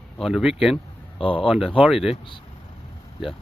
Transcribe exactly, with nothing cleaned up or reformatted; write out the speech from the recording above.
On the weekend or on the holidays. Yeah.